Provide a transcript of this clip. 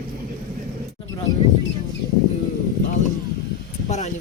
Забрали, але баранів.